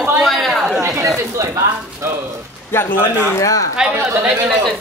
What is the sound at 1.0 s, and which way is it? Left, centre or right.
Chatter, right.